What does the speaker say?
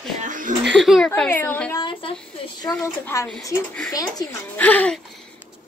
Yeah. We're posting Okay, well, guys, that's the struggles of having two fancy knives.